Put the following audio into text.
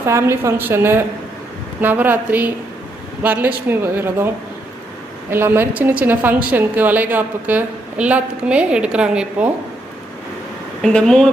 Family function, Navaratri, Varalakshmi விரதம், எல்லா மாதிரி சின்ன சின்ன ஃபங்க்ஷனுக்கு, வளைகாப்புக்கு எல்லாத்துக்குமே எடுக்கிறாங்க. இப்போது இந்த 3.